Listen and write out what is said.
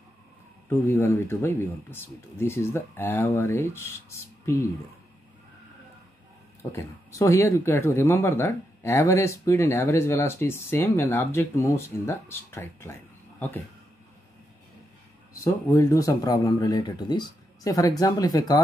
2v1 v2 by v1 plus v2. This is the average speed. Okay, so here you have to remember that average speed and average velocity is same when the object moves in the straight line. Okay, so we will do some problem related to this. Say for example, if a car